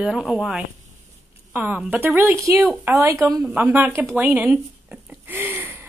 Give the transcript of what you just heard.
I don't know why. But they're really cute. I like them. I'm not complaining.